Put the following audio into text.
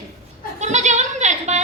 पूर्ण जेवण होऊन जायचं बाहेर.